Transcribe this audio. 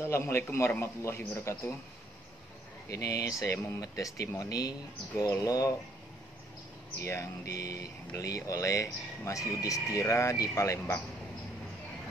Assalamualaikum warahmatullahi wabarakatuh. Ini saya mau testimoni golok yang dibeli oleh Mas Yudhistira di Palembang.